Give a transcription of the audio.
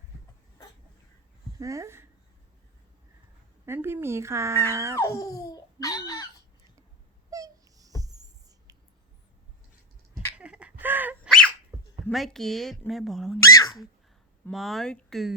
ฮะ นั่นพี่หมีครับ ไม่กรีดแม่บอกแล้วว่าไงไม่กรีด ไม่กรี